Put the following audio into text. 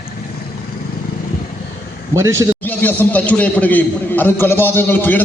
മനുഷ്യ വിദ്യാഭ്യാസം തച്ചുടയപ്പെടുകയും അത് കൊലപാതകങ്ങൾ പീഡ.